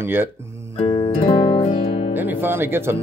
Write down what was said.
Yet. Then he finally gets a